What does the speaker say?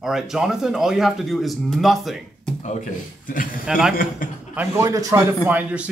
All right, Jonathan, all you have to do is nothing. Okay. And I'm going to try to find your